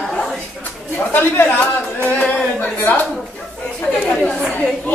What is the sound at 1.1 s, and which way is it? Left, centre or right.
Speech, left.